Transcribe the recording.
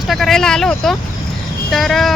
नाश्ता करायला आलो होतो तर.